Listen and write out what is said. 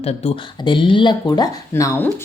ಅದೆಲ್ಲ ಕೂಡ ನಾವು.